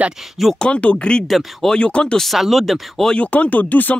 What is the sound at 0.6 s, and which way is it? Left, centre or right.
Speech, left.